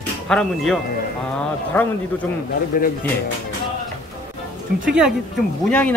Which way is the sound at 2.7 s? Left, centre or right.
Left.